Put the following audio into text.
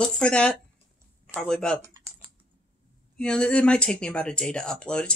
Look for that. Probably about, you know, it might take me about a day to upload. It